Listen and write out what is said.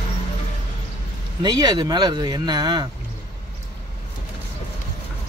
நெய் அது மேலே இருக்கிற எண்ணெய்.